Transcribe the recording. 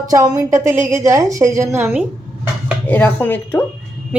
চাউমিনটাতে লেগে যায়, সেই জন্য আমি এরকম একটু।